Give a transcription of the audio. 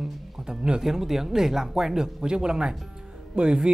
Khoảng tầm nửa tiếng đến một tiếng để làm quen được với chiếc vô lăng này. Bởi vì